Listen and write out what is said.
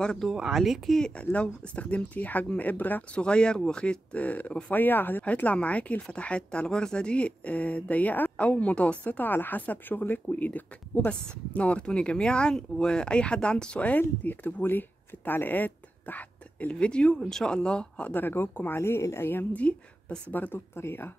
برضو عليكي لو استخدمتي حجم إبرة صغير وخيط رفيع هيطلع معاكي الفتحات بتاع الغرزة دي ضيقة أو متوسطة على حسب شغلك وايدك. وبس، نورتوني جميعا، واي حد عنده سؤال يكتبهولي في التعليقات تحت الفيديو، ان شاء الله هقدر اجاوبكم عليه الأيام دي، بس برضو بطريقة.